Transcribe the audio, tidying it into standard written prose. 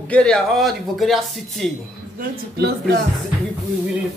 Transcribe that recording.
Bulgaria, all the Bulgaria city. It's going to close down. We.